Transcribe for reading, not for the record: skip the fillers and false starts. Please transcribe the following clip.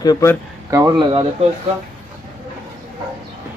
के ऊपर कवर लगा देता हूँ इसका।